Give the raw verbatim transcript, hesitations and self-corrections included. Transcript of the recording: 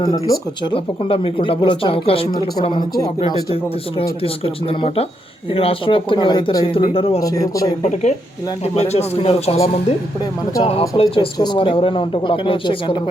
తీసుకొచ్చారు. తప్పకుండా మీకు డబ్బులు వచ్చే అవకాశం ఉన్నట్లు కూడా మనకు అప్డేట్ అయితే తీసుకు తీసుకొచ్చిందనమాట. ఇక రాష్ట్ర వ్యాప్తంగా ఎవరైతే రైతులు ఉంటారో వారందరూ కూడా ఇప్పటికే ఇలాంటి అప్లై చేసుకున్నారు చాలా మంది. ఇప్పుడే మన ఛానల్ అప్లై చేసుకుని వారు ఎవరైనా ఉంటే కూడా అప్లై చేసుకోవాలి.